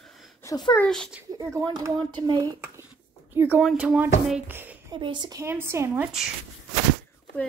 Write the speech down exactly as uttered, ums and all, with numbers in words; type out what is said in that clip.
So first, you're going to want to make you're going to want to make a basic ham sandwich.